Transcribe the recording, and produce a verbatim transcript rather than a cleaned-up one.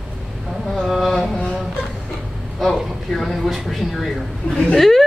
Uh, oh, here, I'm gonna whisper it in your ear.